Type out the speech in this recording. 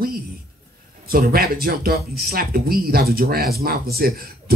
Weed. So the rabbit jumped up, he slapped the weed out of the giraffe's mouth and said,